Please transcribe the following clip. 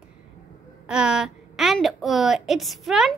And its front